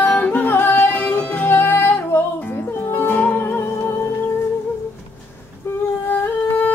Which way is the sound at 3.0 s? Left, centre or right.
Left.